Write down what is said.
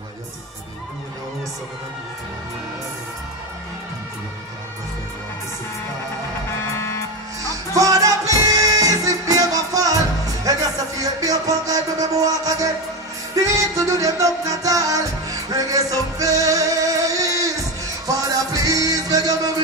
Why you think me own a house, so me no need nobody again. People when me call my friend want to see me gone. Father, please, if me ever fall, I guess if you me up and guide me, me walk again. Need to do them nothing at all. Reggae some face. Father, please, beg you.